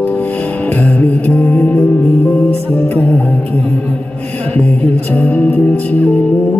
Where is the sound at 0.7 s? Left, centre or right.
Left.